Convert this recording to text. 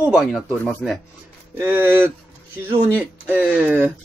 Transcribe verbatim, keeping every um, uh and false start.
ーバーになっておりますね。えー、非常に、えー、